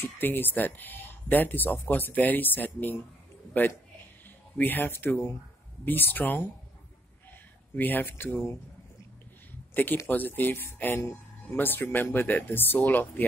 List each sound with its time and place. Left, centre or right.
0.0 s speech: left
7.7 s speech: left
10.0 s speech: left